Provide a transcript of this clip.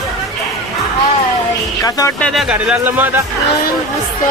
कसं वाटतंय त्या घरी चाललं मग आता? मस्त.